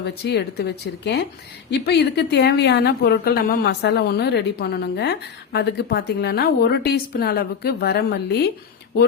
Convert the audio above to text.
வச்சு எடுத்து வச்சிருக்கேன். இப்போ இதுக்கு தேவையான பொருட்கள் நம்ம மசாலா ஒன்று ரெடி பண்ணணுங்க. அதுக்கு பார்த்தீங்கன்னா 1 டீஸ்பூன் அளவுக்கு வரமல்லி, 1